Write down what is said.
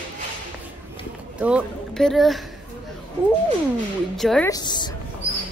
तो फिर जर्स।